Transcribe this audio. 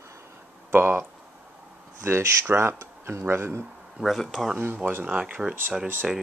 But the strap and rivet pattern wasn't accurate, so I decided